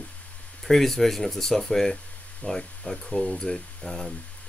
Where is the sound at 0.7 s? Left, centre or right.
Centre.